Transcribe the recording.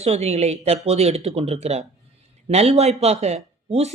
பரிசோதனைகளை தற்போது எடுத்துக்கொண்டிருக்கிறார். நல்வாய்ப்பாக ஊசி.